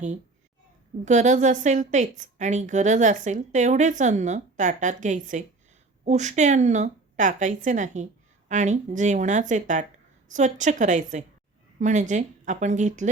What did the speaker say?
गरज असेल तेच आणि गरज असेल तेवढेच अन्न ताटात घ्यायचे. उष्टे अन्न टाकायचे नाही आणि जेवणाचे ताट स्वच्छ करायचे. म्हणजे आपण घेतले.